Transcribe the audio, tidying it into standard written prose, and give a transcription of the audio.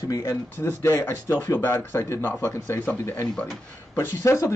To me, and to this day, I still feel bad because I did not fucking say something to anybody. But she said something.